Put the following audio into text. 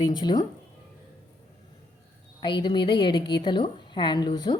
ఇంచులు, 5 మీద 7 గీతలు హ్యాండ్ లూజు.